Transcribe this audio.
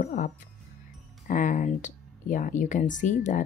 Up. And yeah, you can see that.